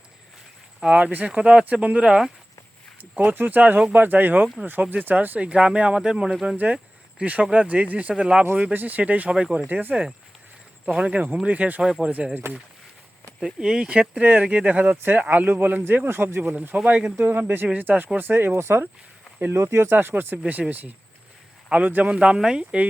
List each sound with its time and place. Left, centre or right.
0.9 s a man's voice: right
2.0 s a man's voice: centre
3.2 s speech: right; by 6.3 s centre
7.2 s a man's voice: right
8.7 s a man's voice: right
9.6 s speech: right
9.9 s a man's voice: centre
11.8 s a man's voice: centre
12.4 s speech: right
13.4 s speech: centre; by 16.6 s right
16.7 s speech: right
17.2 s speech: right; by 22.9 s centre